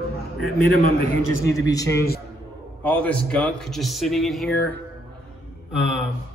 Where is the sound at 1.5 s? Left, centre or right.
Centre.